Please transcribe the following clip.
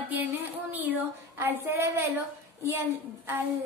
Tiene unido al cerebelo y al